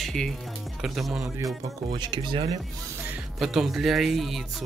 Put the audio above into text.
Кардамона две упаковочки взяли. Потом для яиц.